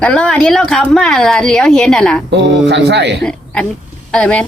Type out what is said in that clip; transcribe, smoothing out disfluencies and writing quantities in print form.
ก็ล้อที่เราขับมาล่ะเหลียวเห็นน่ะล่ะ โอ้ ข้างซ้าย อัน เออ แม่น